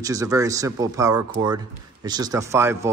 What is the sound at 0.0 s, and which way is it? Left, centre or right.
A man's voice, centre.